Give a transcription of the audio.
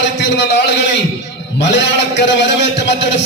തീർന്ന നാളുകളിൽ മലയാളക്കര വരവേറ്റ മറ്റൊരു.